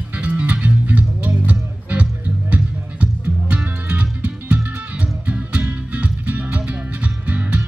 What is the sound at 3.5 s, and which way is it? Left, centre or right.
Music, right.